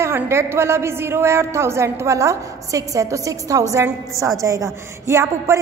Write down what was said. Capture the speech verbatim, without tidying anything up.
Hundred वाला भी zero है और थाउजेंड वाला सिक्स है, तो सिक्स थाउजेंड आ जाएगा। ये आप ऊपर।